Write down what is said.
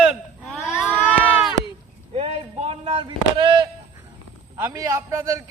এই বন্যার ভিতরে আমি আপনাদের।